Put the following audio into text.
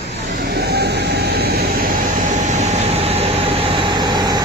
(no speech)